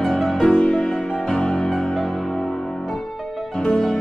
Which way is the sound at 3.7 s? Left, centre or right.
Centre.